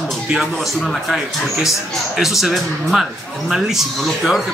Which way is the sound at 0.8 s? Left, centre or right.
Centre.